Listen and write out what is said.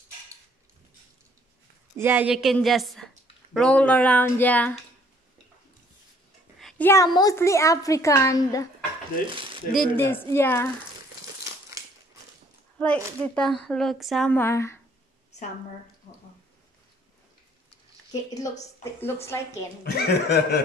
Yeah, you can just roll around, yeah. Yeah, mostly African did this, yeah. Like, Tita, look, summer. Summer. Oo. Okay, it looks like candy.